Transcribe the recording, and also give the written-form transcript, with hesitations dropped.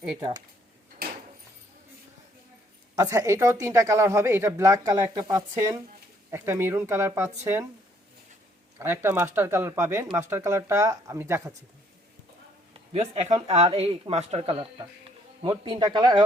এটা। আচ্ছা, এটাও তিনটা কালার হবে। এটা ব্ল্যাক কালার একটা পাচ্ছেন, একটা মেরুন কালার পাচ্ছেন, আর একটা মাস্টার কালার পাবেন। মাস্টার কালারটা আমি দেখাচ্ছি বেশ এখন। আর এই মাস্টার কালারটা, মোট তিনটা কালার।